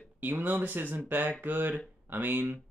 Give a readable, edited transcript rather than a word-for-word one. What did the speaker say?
Even though this isn't that good, I mean,